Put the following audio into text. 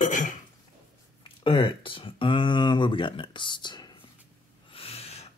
All right, what we got next?